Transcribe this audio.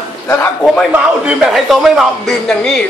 แล้วถ้ากลัวไม่เมาดื่มแบบไฮโซไม่เมาดื่มอย่างนี้